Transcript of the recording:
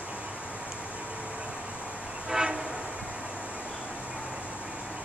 (no speech)